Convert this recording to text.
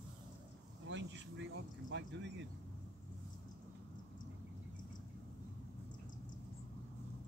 The line just went right up and came back down again.